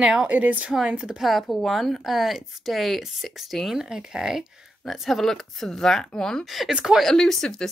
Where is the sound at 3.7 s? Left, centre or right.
Centre.